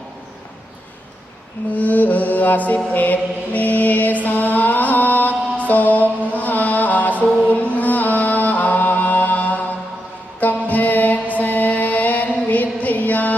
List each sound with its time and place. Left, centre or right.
1.7 s music: left
7.4 s chant: left
10.4 s music: left